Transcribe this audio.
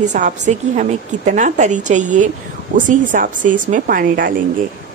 हिसाब से कि हमें कितना तरी चाहिए उसी हिसाब से इसमें पानी डालेंगे।